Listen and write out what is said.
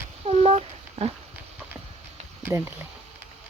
ആ, ഇതുണ്ടല്ലേ.